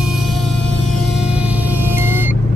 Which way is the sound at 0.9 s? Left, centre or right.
Centre.